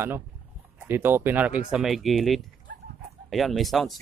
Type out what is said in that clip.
Ano, dito ko pinarking sa may gilid. Ayan, may sounds.